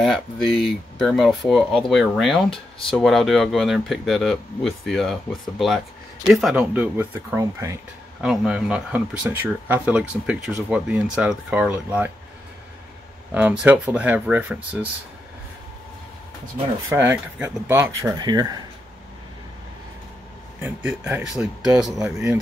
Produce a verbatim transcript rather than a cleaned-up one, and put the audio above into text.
Wrap the bare metal foil all the way around. So what I'll do, I'll go in there and pick that up with the uh, with the black. If I don't do it with the chrome paint, I don't know. I'm not a hundred percent sure. I have to look at some pictures of what the inside of the car looked like. Um, it's helpful to have references. As a matter of fact, I've got the box right here, and it actually does look like the inside.